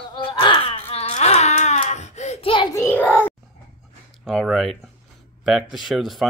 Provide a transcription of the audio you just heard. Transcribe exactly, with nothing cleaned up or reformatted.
All right, back to show the final.